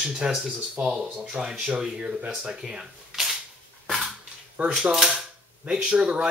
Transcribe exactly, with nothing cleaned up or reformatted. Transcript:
Test is as follows. I'll try and show you here the best I can. First off, make sure the